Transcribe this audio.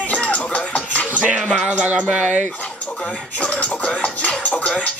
Damn, I was like, I made. Okay.